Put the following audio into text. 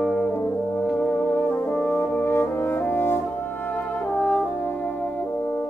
(no speech)